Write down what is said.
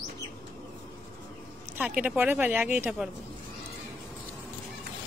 থাক, এটা পরে পারি, আগে এটা পারবো।